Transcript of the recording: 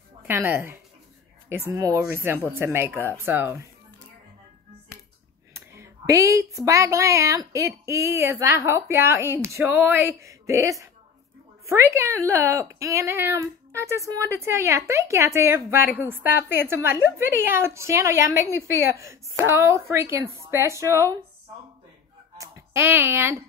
Kind of, it's more resembled to makeup. So Beats by Glam, it is. I hope y'all enjoy this freaking look. And I just wanted to tell y'all, thank y'all to everybody who stopped into my new video channel. Y'all make me feel so freaking special. And